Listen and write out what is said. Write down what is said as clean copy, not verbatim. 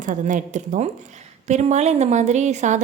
சாதம் தான் எடுத்திருந்தோம். பெரும்பாலும் இந்த மாதிரி சாதம்.